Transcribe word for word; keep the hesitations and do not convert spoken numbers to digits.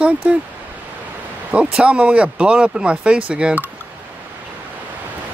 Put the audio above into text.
Something? Don't tell me I'm gonna get blown up in my face again.